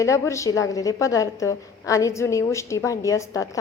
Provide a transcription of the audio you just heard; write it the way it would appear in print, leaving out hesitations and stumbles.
बुरशी लागलेले पदार्थ आणि जुनी उष्टी भांडी असतात.